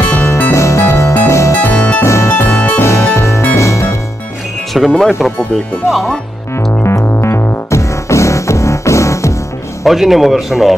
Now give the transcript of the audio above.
Secondo me è troppo bacon. No. Oggi andiamo verso nord.